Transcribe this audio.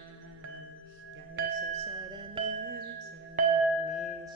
Ganesha Sharana Sharana.